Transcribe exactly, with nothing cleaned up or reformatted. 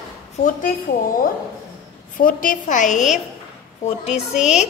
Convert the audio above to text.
forty four, forty five, forty six.